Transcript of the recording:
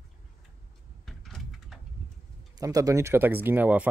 Tamta doniczka tak zginęła.